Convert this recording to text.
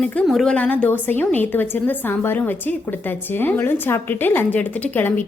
எனக்கு முருவலான தோசையும் நேற்று வச்சிருந்த சாம்பாரும் வச்சு கொடுத்தாச்சு. அவங்களும் சாப்பிட்டுட்டு லஞ்ச் எடுத்துட்டு கிளம்பி.